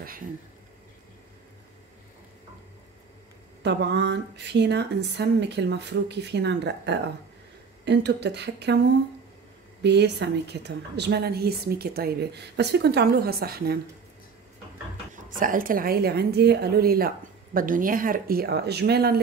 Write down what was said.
الرحيم. طبعا فينا نسمك المفروكة، فينا نرققها، انتو بتتحكموا بسمكتها. اجمالا هي سميكة طيبة، بس فيكم تعملوها صحنين. سألت العيلة عندي قالوا لي لا، بدهم إياها رقيقة. اجمالا.